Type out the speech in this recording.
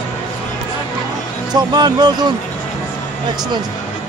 Top man, well done. Excellent.